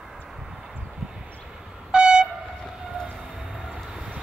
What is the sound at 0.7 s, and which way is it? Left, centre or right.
Train, centre.